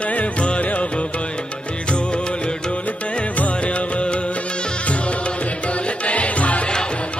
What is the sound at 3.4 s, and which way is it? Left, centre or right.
Music, left.